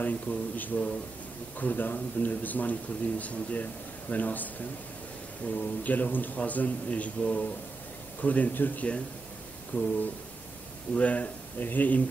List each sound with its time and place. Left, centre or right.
0.0 s speech: left
11.0 s speech: left